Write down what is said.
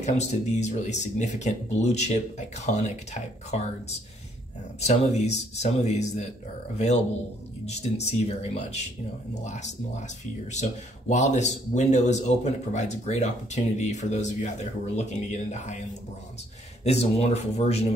It comes to these really significant blue chip, iconic type cards, some of these that are available, you just didn't see very much, you know, in the last few years. So while this window is open, it provides a great opportunity for those of you out there who are looking to get into high-end LeBrons. This is a wonderful version of